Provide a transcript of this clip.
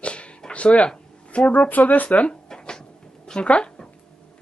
So yeah, 4 drops of this then. Okay.